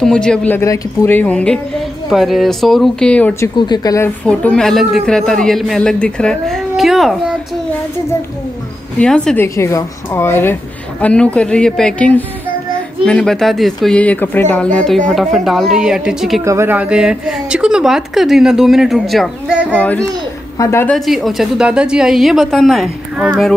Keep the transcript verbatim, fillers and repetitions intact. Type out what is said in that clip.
तो मुझे अब लग रहा है कि पूरे ही होंगे, पर सोरू के और चिकू के कलर फोटो में अलग दिख रहा था, रियल में अलग दिख रहा है। क्या यहाँ से देखेगा। और अन्नू कर रही है पैकिंग, मैंने बता दी इसको ये ये कपड़े डालना है तो ये फटाफट डाल रही है। अटैची के कवर आ गए हैं। चिकू मैं बात कर रही ना, दो मिनट रुक जा। और हाँ दादाजी, अच्छा तू दादाजी आई ये बताना है। और मैं।